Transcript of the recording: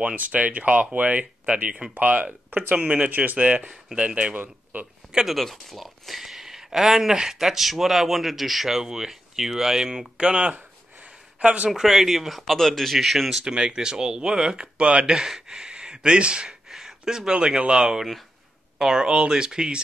One stage halfway that you can put some miniatures there, and then they will get to the top floor. And that's what I wanted to show you. I'm gonna have some creative other decisions to make this all work, but this building alone, or all these pieces.